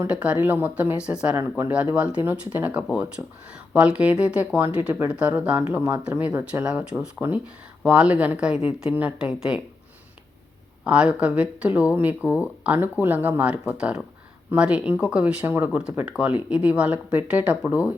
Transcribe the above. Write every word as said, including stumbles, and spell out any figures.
ఉంటే కర్రీలో మొత్తం వేసేసారనుకోండి, అది వాళ్ళు తినొచ్చు, తినకపోవచ్చు. వాళ్ళకి ఏదైతే క్వాంటిటీ పెడతారో దాంట్లో మాత్రమే ఇది వచ్చేలాగా చూసుకొని వాళ్ళు కనుక ఇది తిన్నట్టయితే ఆ యొక్క వ్యక్తులు మీకు అనుకూలంగా మారిపోతారు. మరి ఇంకొక విషయం కూడా గుర్తుపెట్టుకోవాలి, ఇది వాళ్ళకు పెట్టేటప్పుడు.